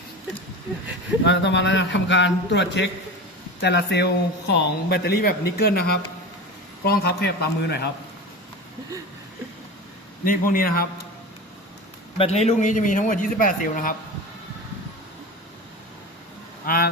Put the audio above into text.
ต่อมาเราจะทำการตรวจเช็คแต่ละเซลล์ของแบตเตอรี่แบบนิกเกิลนะครับ กล้องครับขยับตามมือหน่อยครับ นี่พวกนี้นะครับ แบตเตอรี่ลูกนี้จะมีทั้งหมด 28 เซลล์นะครับ